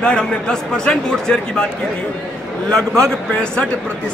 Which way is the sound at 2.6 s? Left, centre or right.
Centre.